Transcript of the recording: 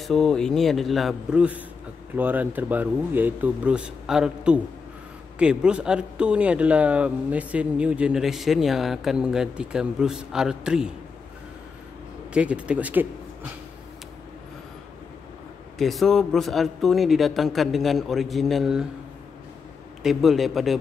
So ini adalah Bruce keluaran terbaru, iaitu Bruce R2. Okay, Bruce R2 ni adalah mesin new generation yang akan menggantikan Bruce R3. Okay, kita tengok sikit. Okay, so Bruce R2 ni didatangkan dengan original table daripada